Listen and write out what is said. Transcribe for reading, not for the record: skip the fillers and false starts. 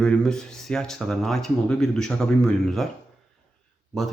Bölümümüz siyah çıtaların hakim olduğu bir duşakabin bölümümüz var. Batı.